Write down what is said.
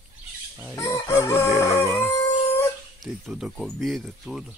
Aí é a casa dele agora. Tem toda a comida, tudo.